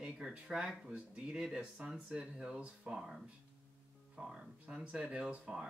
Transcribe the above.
Acre tract was deeded as Sunset Hills Farm. Sunset Hills Farm.